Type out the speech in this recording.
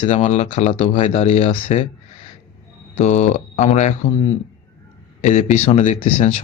আমার খালাতো ভাই দাঁড়িয়ে আছে। তো আমরা এখন এই যে পিছনে দেখতেছেন।